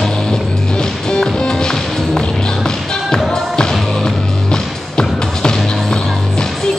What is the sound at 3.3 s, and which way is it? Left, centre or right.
Music, centre.